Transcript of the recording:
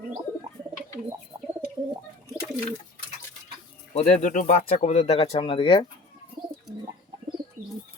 ওদের দুটো বাচ্চা কবুতর দেখাচ্ছে আপনাদেরকে।